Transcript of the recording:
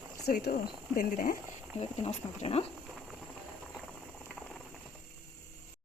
So ಇದು ಬೆಂದಿದೆ. ಇವಾಗ ಇದನ್ನು ಆಫ್ ಮಾಡಿಬಿಡೋಣ.